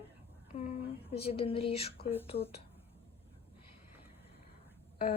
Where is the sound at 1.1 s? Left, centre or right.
Left.